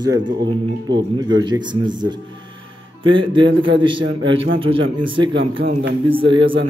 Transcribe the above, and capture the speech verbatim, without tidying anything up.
Güzel ve olumlu, mutlu olduğunu göreceksinizdir. Ve değerli kardeşlerim, Ercüment Hocam Instagram kanalından bizlere yazan